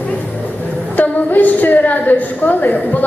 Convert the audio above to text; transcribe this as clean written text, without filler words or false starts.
Тому Вищою радою школи було